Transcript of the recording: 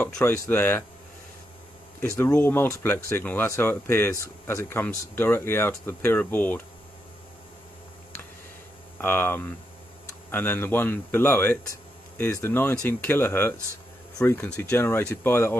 Trace there is the raw multiplex signal. That's how it appears as it comes directly out of the Pyra board. And then the one below it is the 19 kilohertz frequency generated by that